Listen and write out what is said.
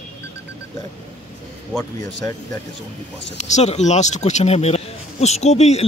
That what we have said, that is only possible. Sir, last question है मेरा, उसको भी।